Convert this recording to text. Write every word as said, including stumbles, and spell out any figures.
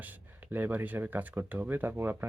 Labour হিসাবে কাজ করতে হবে। তারপর আপনার।